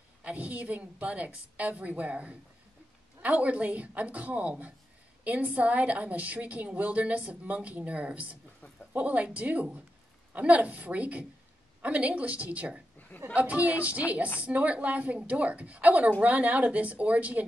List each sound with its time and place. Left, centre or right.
0.2 s a woman's voice: right